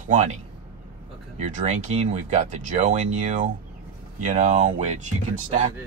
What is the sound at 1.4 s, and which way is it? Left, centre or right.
Speech, centre.